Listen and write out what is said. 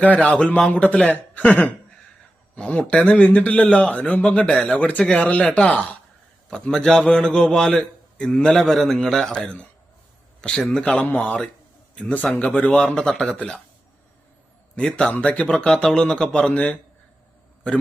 രാഹുൽ മാങ്കൂട്ടത്തിലെ ആ മുട്ടേന്ന് വിരിഞ്ഞിട്ടില്ലല്ലോ, അതിനു മുമ്പ് അങ്ങ് ഡയലോഗ് അടിച്ച് കേറല്ലേ ഏട്ടാ. പത്മജ വേണുഗോപാൽ ഇന്നലെ വരെ നിങ്ങളുടെ ആയിരുന്നു, പക്ഷെ ഇന്ന് കളം മാറി. ഇന്ന് സംഘപരിവാറിന്റെ തട്ടകത്തിലാ. നീ തന്തയ്ക്ക് പിറക്കാത്തവള് എന്നൊക്കെ പറഞ്ഞ് ഒരു